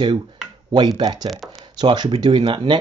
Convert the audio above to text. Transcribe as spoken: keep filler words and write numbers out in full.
Two way better. So I should be doing that next.